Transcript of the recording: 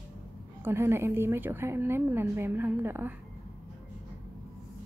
Còn hơn là em đi mấy chỗ khác em lấy một lần về mà nó không đỡ.